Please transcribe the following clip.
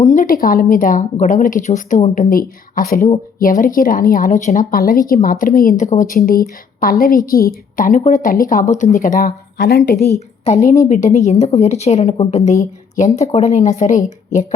ముందటి కాలు మీద గొడవలకి చూస్తూ ఉంటుంది. అసలు ఎవరికి రాని ఆలోచన పల్లవికి మాత్రమే ఎందుకు వచ్చింది? పల్లవికి తను కూడా తల్లి కాబోతుంది కదా, అలాంటిది తల్లిని బిడ్డని ఎందుకు వేరు చేయాలనుకుంటుంది? ఎంత కోడలైనా సరే ఎక్కడ.